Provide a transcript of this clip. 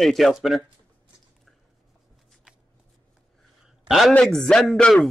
Hey, Tailspinner. Alexander